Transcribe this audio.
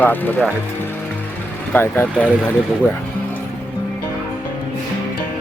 आतमध्ये आहेत. काय काय तयारी झाली बघूया.